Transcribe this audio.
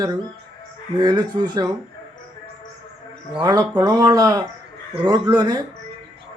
మేము వెళ్ళి చూసాం. వాళ్ళ కులం వాళ్ళ రోడ్లోనే.